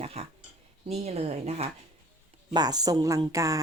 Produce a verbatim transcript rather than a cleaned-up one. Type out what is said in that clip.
นะคะ นี่เลยนะคะ บาททรงลังกา